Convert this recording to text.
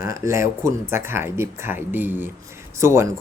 แล้วคุณจะขายดิบขายดี ส่วน